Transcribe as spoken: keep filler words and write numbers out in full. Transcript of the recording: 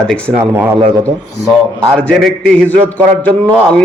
দেখছেন আল মহান আল্লাহর কত। আর যে ব্যক্তি হিজরত করার জন্য আল্লাহ।